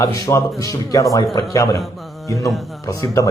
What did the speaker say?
ആ വിശ്വവിഖ്യാതമായ പ്രഖ്യാപനം ഇന്നും പ്രസിദ്ധമല്ല.